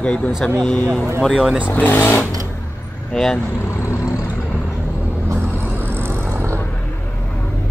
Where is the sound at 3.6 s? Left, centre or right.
Left.